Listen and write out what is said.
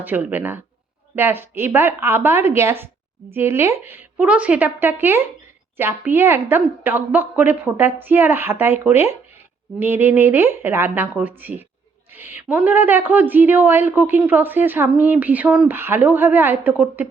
চলবে না। ব্যাস, এবার আবার গ্যাস জেলে পুরো সেট আপটাকে চাপিয়ে একদম টকবক করে ফোটাচ্ছি আর হাতায় করে নেড়ে নেড়ে রান্না করছি। বন্ধুরা দেখো, zero oil cooking process আমি ভীষণ ভালোভাবে আয়ত্ত করতে।